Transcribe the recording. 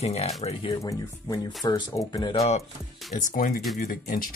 At right here when you first open it up. It's going to give you the